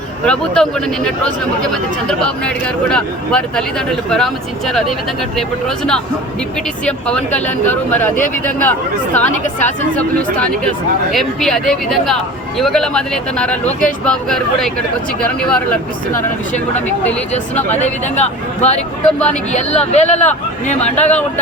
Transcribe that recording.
ప్రభుత్వం కూడా నిన్నటి రోజున ముఖ్యమంత్రి చంద్రబాబు నాయుడు గారు కూడా వారి తల్లిదండ్రులు పరామర్శించారు. అదేవిధంగా రేపటి రోజున డిప్యూటీ సీఎం పవన్ కళ్యాణ్ గారు, మరి అదేవిధంగా స్థానిక శాసనసభ్యులు, స్థానిక ఎంపీ, అదేవిధంగా యువగళం అధినేత నారా లోకేష్ బాబు గారు కూడా ఇక్కడికి వచ్చి ఘన నివాళులు అర్పిస్తున్నారన్న విషయం కూడా మీకు తెలియజేస్తున్నాం. అదేవిధంగా వారి కుటుంబానికి ఎల్ల వేళలా మేము అండగా ఉంటాం.